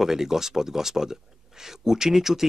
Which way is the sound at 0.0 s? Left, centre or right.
Centre.